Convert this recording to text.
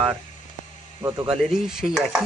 আর গতকালেরই সেই একই।